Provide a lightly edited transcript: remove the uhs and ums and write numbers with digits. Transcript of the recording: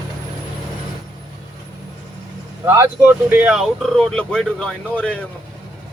ராஜ்கோட்டுடைய outer ரோட்ல போயிட்டு இருக்கிறோம். இன்னும் ஒரு